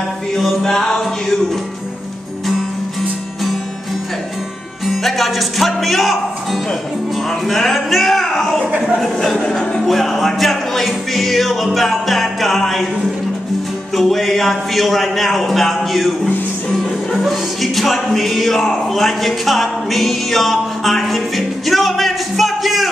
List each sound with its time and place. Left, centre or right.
0.6 s music: centre
4.8 s speech: centre
7.2 s music: centre
8.6 s speech: centre
9.0 s music: centre
13.9 s music: centre
17.1 s music: centre